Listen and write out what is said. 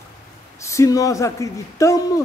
Se nós acreditamos